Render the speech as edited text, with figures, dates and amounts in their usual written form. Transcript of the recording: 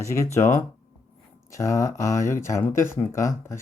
아시겠죠? 자, 여기 잘못됐습니까? 다시.